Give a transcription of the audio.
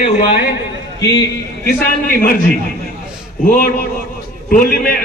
हुआ है कि किसान की मर्जी, वो टोली में।